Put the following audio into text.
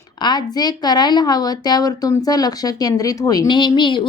आज जे करायला हवं त्यावर तुमचं लक्ष केंद्रित होईल. नेहमी.